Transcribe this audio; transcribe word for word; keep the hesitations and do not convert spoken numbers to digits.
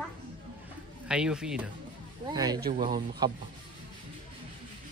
هيو في ايده، هاي جوا هون مخبى.